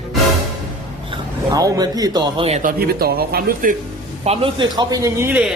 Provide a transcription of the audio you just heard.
เอาเหมือนพี่ต่อเขาไงตอนพี่ไปต่อเขาความรู้สึกเขาเป็นอย่างนี้เลย